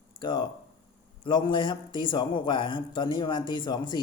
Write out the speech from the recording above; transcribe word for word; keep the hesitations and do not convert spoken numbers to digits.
ก็ ลงเลยครับตีสองกว่าๆครับ ตอนนี้ประมาณตีสองสี่